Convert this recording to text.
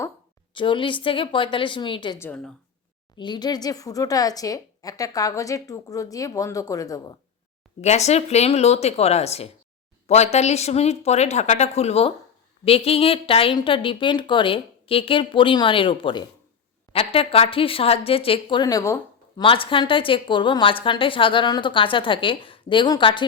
40 থেকে 45 মিনিটের জন্য। লিডের যে ফুটোটা আছে একটা কাগজের টুকরো দিয়ে বন্ধ করে দেবো। গ্যাসের ফ্লেম লোতে করা আছে। 45 মিনিট পরে ঢাকাটা খুলব। বেকিংয়ের টাইমটা ডিপেন্ড করে কেকের পরিমাণের ওপরে। একটা কাঠির সাহায্যে চেক করে নেব। মাঝখানটায় চেক করব, মাঝখানটায় সাধারণত কাঁচা থাকে। দেখুন কাঠির।